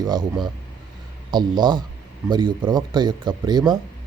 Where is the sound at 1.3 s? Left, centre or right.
Centre.